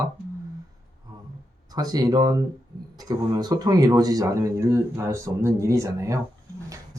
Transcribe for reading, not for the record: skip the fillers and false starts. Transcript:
사실 이런 어떻게 보면 소통이 이루어지지 않으면 일어날 수 없는 일이잖아요.